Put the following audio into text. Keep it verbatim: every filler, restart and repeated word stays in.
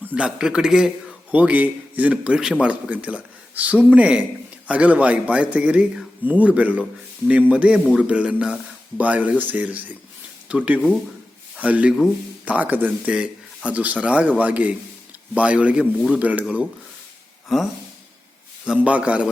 Doctor ಕಡೆಗೆ ಹೋಗಿ ಇದನ್ನು ಪರೀಕ್ಷೆ ಮಾಡಿಸ್ಬೇಕಂತಿಲ್ಲ. ಸುಮ್ಮನೆ ಅಗಲವಾಗಿ ಬಾಯಿ ತೆಗೀರಿ, ಮೂರು ಬೆರಳು, ನಿಮ್ಮದೇ ಮೂರು ಬೆರಳನ್ನು ಬಾಯೊಳಗೆ ಸೇರಿಸಿ, ತುಟಿಗೂ ಹಲ್ಲಿಗೂ ತಾಕದಂತೆ ಅದು ಸರಾಗವಾಗಿ ಬಾಯೊಳಗೆ ಮೂರು ಬೆರಳುಗಳು ಲಂಬಾಕಾರವಾಗಿ.